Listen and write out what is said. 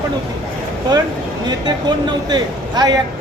पण होती, पण नेते कोण नव्हते. हा.